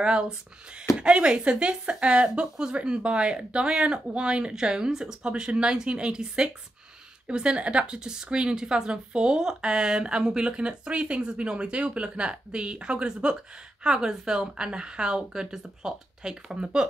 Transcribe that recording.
Else. Anyway, so this book was written by Diana Wynne Jones. It was published in 1986. It was then adapted to screen in 2004, and we'll be looking at three things as we normally do. We'll be looking at the how good is the book, how good is the film, and how good does the plot take from the book.